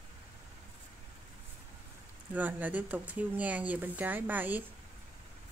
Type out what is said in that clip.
Rồi lại tiếp tục thêu ngang về bên trái 3x.